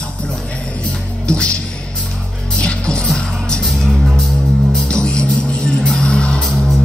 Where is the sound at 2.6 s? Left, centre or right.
Centre.